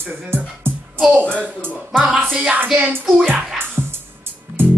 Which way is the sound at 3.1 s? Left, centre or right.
Centre.